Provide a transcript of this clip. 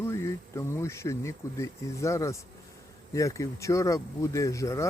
Тому що нікуди. І зараз, як і вчора, буде жара.